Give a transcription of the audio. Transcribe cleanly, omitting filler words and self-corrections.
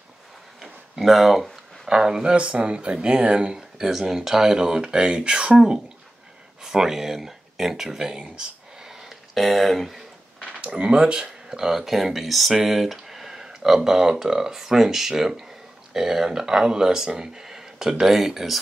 Now, our lesson again is entitled A True Friend Intervenes. And much can be said about friendship, and our lesson today is